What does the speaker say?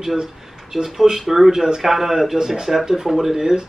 Just push through. Just kind of just accept it for what it is.